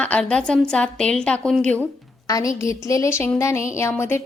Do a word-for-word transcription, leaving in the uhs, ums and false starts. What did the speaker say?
अर्धा चमचा तेल टाकून घेऊ आणि घेतलेले शेंगदाणे यामध्ये.